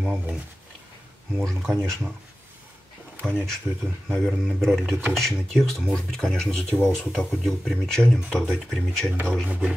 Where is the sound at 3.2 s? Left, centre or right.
Centre.